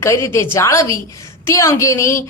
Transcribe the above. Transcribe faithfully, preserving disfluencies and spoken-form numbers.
કઈ રીતે જાળવવી તે અંગેની.